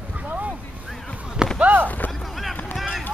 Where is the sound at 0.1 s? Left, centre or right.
Right.